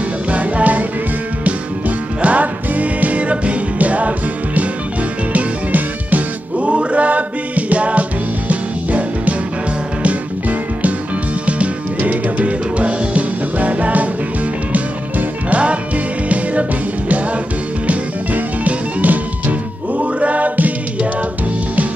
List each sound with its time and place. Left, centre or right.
0.3 s music: right
2.2 s music: right
5.3 s music: right
6.7 s music: right
11.4 s music: right
17.8 s music: right